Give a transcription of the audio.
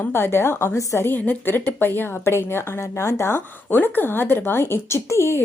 நம்பாத, அவன் சரியான திருட்டு பையன் அப்படின்னு. ஆனா நான் தான் உனக்கு ஆதரவா என் சித்தியே.